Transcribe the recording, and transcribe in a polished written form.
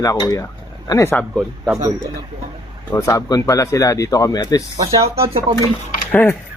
Kuya. Ano yung Sabcon? Sabcon. Sabcon lang po kami. Oh, Sabcon pala sila. Dito kami. At least Pa-shoutout sa pamilya.